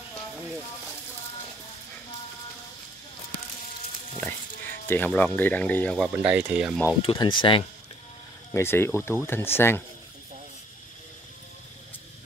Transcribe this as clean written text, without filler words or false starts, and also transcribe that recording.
Đây, chị Hồng Loan đang đi qua bên đây thì mộ chú Thanh Sang, nghệ sĩ ưu tú Thanh Sang.